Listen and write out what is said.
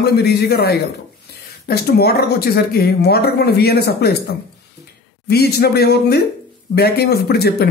మీరు ఈజీగా రాయగలరు. నెక్స్ట్ మోటార్కి వచ్చేసరికి మోటార్కి మనం వి అనే సప్లై ఇస్తాం. వి ఇచ్చినప్పుడు ఏమవుతుంది? బ్యాక్ ఈఎంఎఫ్ ఇప్పుడు చెప్పాను.